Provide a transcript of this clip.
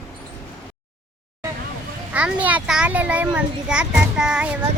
आम्ही आता आलेलो आहे मंदिरात. आता हे बघा.